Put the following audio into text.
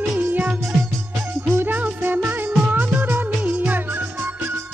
ঘূৰাও চেনাই মন উৰণীয়া।